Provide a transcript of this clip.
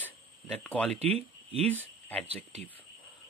That quality is adjective.